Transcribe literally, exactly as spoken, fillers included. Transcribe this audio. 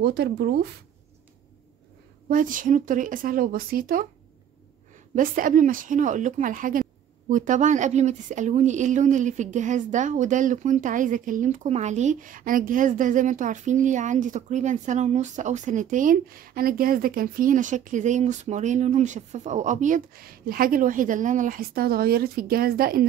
Waterproof، وهتشحنه بطريقة سهلة وبسيطة. بس قبل ما اشحنه هقول لكم على حاجة، وطبعا قبل ما تسالوني إيه اللون اللي في الجهاز ده، وده اللي كنت عايزه أكلمكم عليه. أنا الجهاز ده زي ما أنتم عارفين لي عندي تقريبا سنة ونص أو سنتين. أنا الجهاز ده كان فيه هنا شكل زي مسمارين لونهم شفاف أو أبيض. الحاجة الوحيدة اللي أنا لاحظتها اتغيرت في الجهاز ده ان.